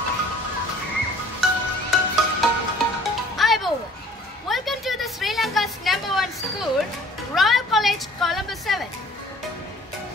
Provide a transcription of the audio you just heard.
Ayubowan. Welcome to the Sri Lanka's number one school, Royal College, Colombo 7.